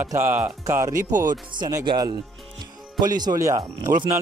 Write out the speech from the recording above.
Taa ka report Senegal poliisoolu yaa. Wolu fanaŋ.